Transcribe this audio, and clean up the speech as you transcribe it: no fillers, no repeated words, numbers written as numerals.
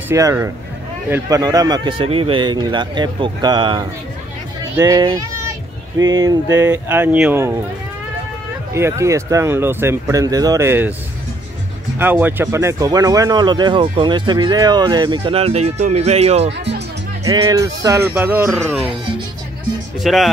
Apreciar el panorama que se vive en la época de fin de año. Y aquí están los emprendedores Ahuachapaneco. Bueno, los dejo con este video de mi canal de YouTube, Mi Bello El Salvador. Y será.